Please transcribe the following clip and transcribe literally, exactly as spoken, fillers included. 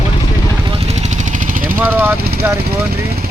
Police స్టేషన్కి పోండి, MRO office గారికి పోండి.